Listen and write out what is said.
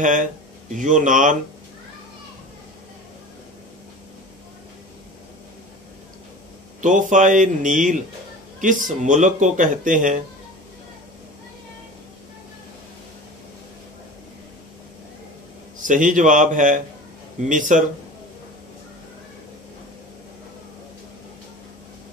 है यूनान। तोहफ़ा नील किस मुल्क को कहते हैं? सही जवाब है मिस्र।